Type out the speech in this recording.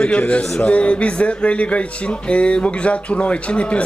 Ediyoruz. Sağ olun. Biz de Religa için, bu güzel turnuva için hepinize